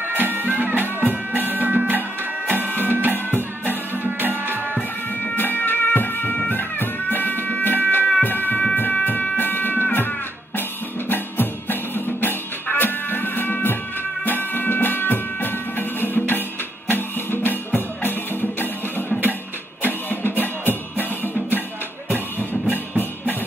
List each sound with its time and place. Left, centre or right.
0.1 s music: right
4.2 s music: right
5.3 s music: left
12.2 s music: left
22.5 s music: left